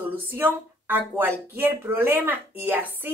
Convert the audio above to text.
Solución a cualquier problema y así.